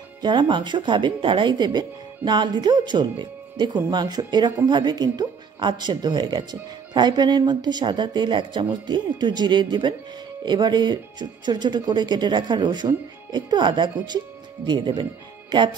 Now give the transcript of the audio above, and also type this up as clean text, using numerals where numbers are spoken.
যারা মাংস খাবেন তারাই দেবেন, না দিলেও চলবে। দেখুন মাংস এরকমভাবে কিন্তু আধ সেদ্ধ হয়ে গেছে। ফ্রাই প্যানের মধ্যে সাদা তেল 1 চামচ দিয়ে একটু জিরে দিবেন। এবারে ছোটো ছোটো করে কেটে রাখা রসুন, একটু আদা কুচি দিয়ে দেবেন।